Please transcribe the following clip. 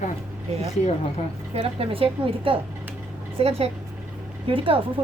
ข้าง เอครับ เชื่อข้าง เฟสรับ damage check ไม่มี trigger second check heal trigger ฟื้นฟู